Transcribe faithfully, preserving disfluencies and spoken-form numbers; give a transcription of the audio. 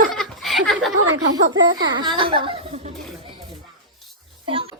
มันของพวกเธอค่ะ